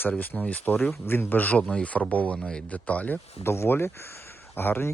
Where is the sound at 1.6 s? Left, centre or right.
Centre.